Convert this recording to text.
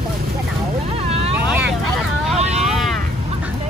Mừng cho nổi. Nè, thấy không?